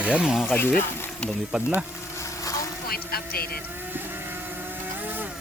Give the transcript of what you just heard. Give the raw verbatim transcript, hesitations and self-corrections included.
Ayan mga kajuit, lumipad na. Home point updated.